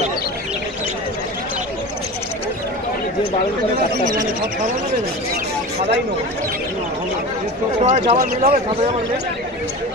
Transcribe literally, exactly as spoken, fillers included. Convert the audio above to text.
যে বারণ করে। জামার মিল হবে, সাদা জামার মিল।